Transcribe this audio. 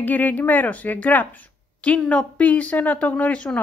Έγκυρη ενημέρωση, εγγράψου. Κοινοποίησε να το γνωρίσουν.